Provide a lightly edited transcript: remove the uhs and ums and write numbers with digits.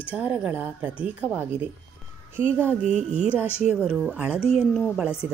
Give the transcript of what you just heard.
ವಿಚಾರಗಳ ಪ್ರತೀಕವಾಗಿದೆ. ಹೀಗಾಗಿ ಈ ರಾಶಿಯವರು ಹಳದಿಯನ್ನು ಬಳಸಿದರೆ.